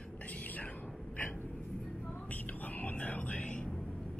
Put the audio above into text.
Dali lang. Dito ka muna, okay?